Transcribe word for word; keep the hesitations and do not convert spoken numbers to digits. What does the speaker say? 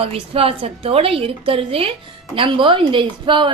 விஸ்வாசத்தோடு இருக்கிறது. நம்ம இந்த விஸ்வா.